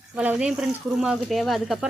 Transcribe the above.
இவ்வளவுதான் ஃப்ரெண்ட்ஸ் குருமாவுக்கு தேவை. அதுக்கப்புறம்.